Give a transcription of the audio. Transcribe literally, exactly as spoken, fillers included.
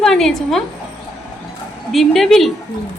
বানিয়েছো মা? ডিম ডেবিল।